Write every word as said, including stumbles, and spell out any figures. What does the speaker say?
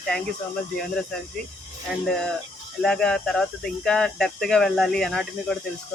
Thank you so much Devendra sirji. And ఇలాగా తర్వాత ఇంకా డెప్త్గా వెళ్ళాలి, అనాటమీ కూడా తెలుసుకోవాలి.